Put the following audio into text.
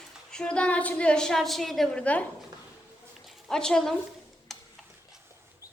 Şuradan açılıyor. Şarj şeyi de burada. Açalım.